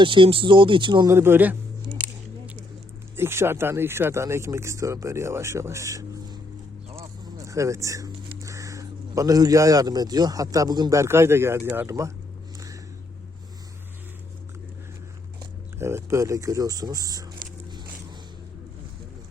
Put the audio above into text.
Şeyimsiz olduğu için onları böyle ikişer tane ikişer tane ekmek istiyorum böyle yavaş yavaş. Evet. Bana Hülya yardım ediyor. Hatta bugün Berkay da geldi yardıma. Evet, böyle görüyorsunuz.